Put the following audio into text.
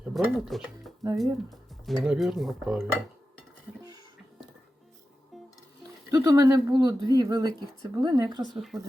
Я правильно кажу? Навірно. Не навірно, а правильно. Хорошо. Тут у мене було дві великих цибулини, якраз виходить.